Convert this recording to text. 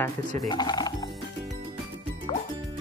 फिर से देख।